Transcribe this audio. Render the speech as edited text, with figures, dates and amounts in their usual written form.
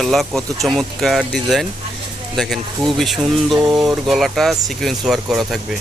আল্লাহ, কত চমৎকার ডিজাইন দেখেন, খুবই সুন্দর গলাটা সিকোয়েন্স ওয়ার্ক করা থাকবে।